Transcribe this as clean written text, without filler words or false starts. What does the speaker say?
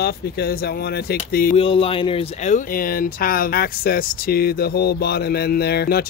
Off because I want to take the wheel liners out and have access to the whole bottom end there, not